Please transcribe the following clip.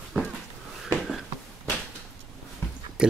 Det